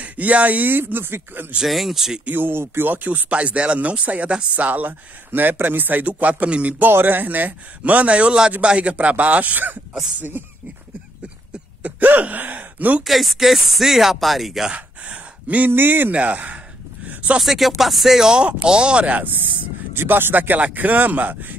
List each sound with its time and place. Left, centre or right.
0.0 s a man's voice: right
1.6 s speech: centre
2.3 s speech: right
2.9 s a man's voice: right
6.9 s a man's voice: right
11.8 s speech: right
13.0 s speech: centre
14.7 s speech: right
15.7 s speech: right
16.1 s speech: right
17.4 s speech: centre
18.7 s a man's voice: right